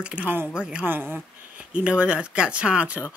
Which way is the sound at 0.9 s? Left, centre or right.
Right.